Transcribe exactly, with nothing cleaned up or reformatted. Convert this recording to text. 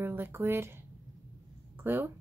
Liquid glue.